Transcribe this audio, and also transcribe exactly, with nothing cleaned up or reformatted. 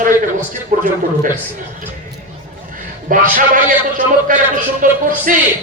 মসজিদ পর্যন্ত ঢুকাইছি। বাসা বাড়ি এত চমৎকার, এত সুন্দর করছি।